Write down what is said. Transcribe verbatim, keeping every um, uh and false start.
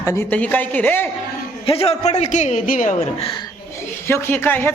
आणि इथं ही काय केले, ह्याच्यावर पडेल की दिव्यावर. हे हे काय?